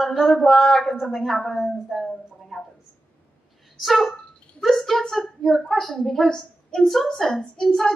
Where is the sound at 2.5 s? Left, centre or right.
Centre.